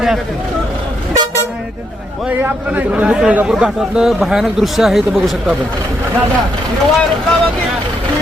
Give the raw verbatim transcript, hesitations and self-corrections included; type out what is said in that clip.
मित्रांनो, हे तुळजापूर घाटातलं भयानक दृश्य आहे, इथं बघू शकता आपण.